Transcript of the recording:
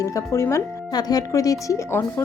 3 cup পরিমাণ। সাথে add করে দিচ্ছি 1/4।